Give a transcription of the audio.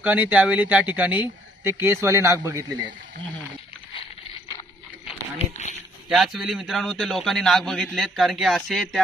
लोकांनी त्यावेळी त्या ठिकाणी ते केसवाले नाग बघितलेले आहेत. आणि त्याच वेळी मित्रांनो ते लोकांनी नाग बघितलेत, कारण की असे त्या.